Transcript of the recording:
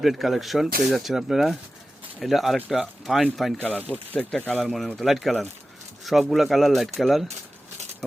Update collection পেয়ে যাচ্ছেন আপনারা। এটা আরেকটা fine fine colour, প্রত্যেকটা কালার মনের মতো লাইট কালার, সবগুলো colour light colour.